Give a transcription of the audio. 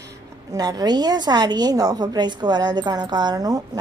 நிறைய சாரியே இந்த ஆஃபர் ப்ரைஸ்க்கு வராதுக்கான காரணம்.